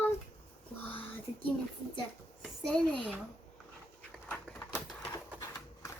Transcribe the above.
와, 느낌이 진짜 세네요.